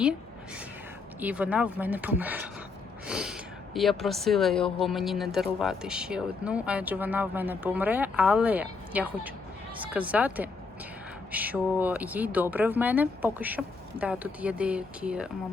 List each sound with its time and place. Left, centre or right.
1.2 s speech: centre